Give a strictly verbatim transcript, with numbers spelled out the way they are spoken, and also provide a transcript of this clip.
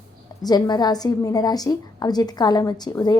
జన్మరాశి మీనరాశి. అభిజిత్ కాలం వచ్చి ఉదయం.